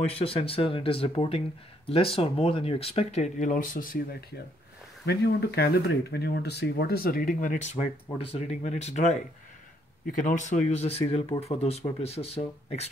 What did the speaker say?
Moisture sensor and it is reporting less or more than you expected, you'll also see that here. When you want to calibrate, when you want to see what is the reading when it's wet, what is the reading when it's dry, you can also use the serial port for those purposes. So